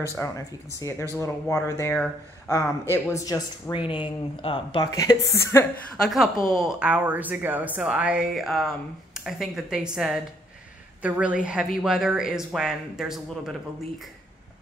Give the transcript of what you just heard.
I don't know if you can see it. There's a little water there. It was just raining buckets a couple hours ago. So I think that they said the really heavy weather is when there's a little bit of a leak.